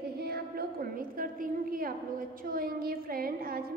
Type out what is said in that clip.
हैं आप लोग? उम्मीद करती हूँ कि आप लोग अच्छे होंगे। फ्रेंड, आज।